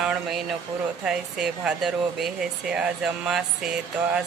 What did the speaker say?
શ્રાવણ મહિનો પૂરો થાય છે, ભાદરવો બેસે છે, આજ અમાસ છે. તો આજ.